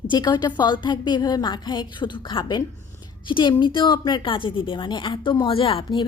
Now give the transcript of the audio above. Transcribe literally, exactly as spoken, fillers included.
যে কয়টা ফল থাকবে এভাবে মাখায় শুধু খাবেন, সেটা এমনিতেও আপনার কাজে দিবে, মানে এত মজা আপনি।